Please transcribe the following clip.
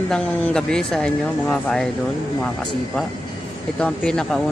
Magandang gabi sa inyo mga ka-idol, mga kasipa. Ito ang pinakaunang